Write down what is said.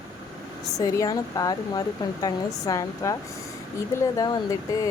சரியான தாறுமாறு பண்ணிட்டாங்க சாண்ட்ரா. இதில் தான் வந்துட்டு.